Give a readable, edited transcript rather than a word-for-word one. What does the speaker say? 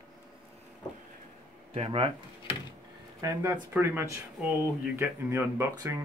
Damn right. And that's pretty much all you get in the unboxing.